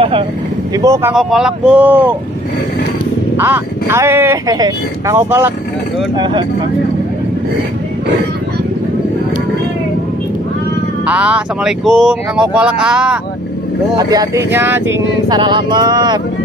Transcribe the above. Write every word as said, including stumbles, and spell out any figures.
Ibu kanggo kolak, Bu. Ah, ae, kanggo kolak. Ah, assalamualaikum, kanggo kolak, ah. Hati-hatinya cing saralamet.